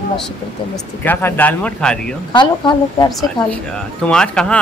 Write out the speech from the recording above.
बदमाशी करते हैं, मस्ती। क्या खा, दालमोट खा रही हो? खा लो खा लो, प्यार से खा लो। अच्छा, तुम आज कहाँ?